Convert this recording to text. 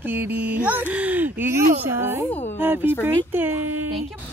Cutie. You shy. Happy birthday. Thank you.